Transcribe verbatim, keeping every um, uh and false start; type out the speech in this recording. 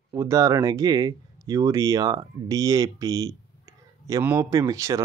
ಉದಾಹರಣೆಗೆ urea, D A P, M O P mixture.